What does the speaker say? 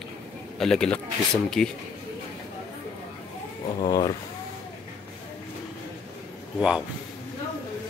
अलग अलग किस्म की। और वाह।